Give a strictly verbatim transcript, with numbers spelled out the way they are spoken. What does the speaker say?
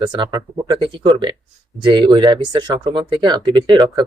আপনার কুকুরটাকে কি করবে যে ওই র্যাবিসের সংক্রমণ থেকে আলটিমেটলি রক্ষা।